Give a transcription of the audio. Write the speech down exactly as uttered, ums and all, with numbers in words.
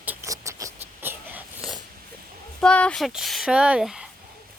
Poszedł sobie.